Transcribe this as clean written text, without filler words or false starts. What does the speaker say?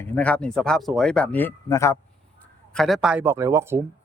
นะครับนี่สภาพสวยแบบนี้นะครับ ใครได้ไปบอกเลยว่าคุ้ม